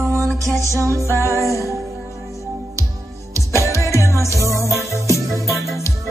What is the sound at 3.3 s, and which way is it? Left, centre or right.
Music, left.